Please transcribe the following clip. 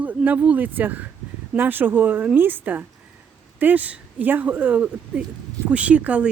На вулицях нашого міста теж кущі калини.